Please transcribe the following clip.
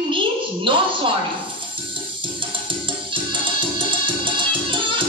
Means no sorry.